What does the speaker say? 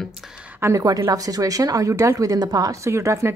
unrequited love situation, or you dealt with in the past. So you definitely